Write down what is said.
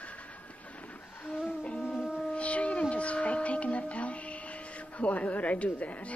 You sure you didn't just fake taking that pill? Why would I do that?